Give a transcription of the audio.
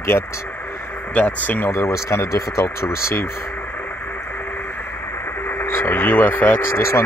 Get that signal that was kind of difficult to receive. So UFX, this one